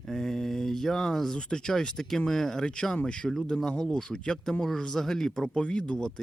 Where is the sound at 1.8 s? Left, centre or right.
Centre.